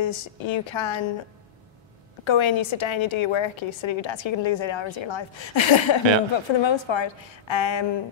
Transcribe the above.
You can go in, you sit down, you do your work, you sit at your desk, you can lose 8 hours of your life. Yeah. But for the most part,